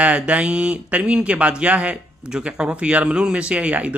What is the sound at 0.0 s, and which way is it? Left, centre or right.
Speech, right.